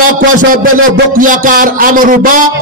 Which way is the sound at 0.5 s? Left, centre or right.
Right.